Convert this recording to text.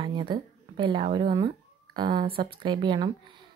അപ്പോൾ എല്ലാവരും ഒന്ന് സബ്സ്ക്രൈബ് ചെയ്യണം.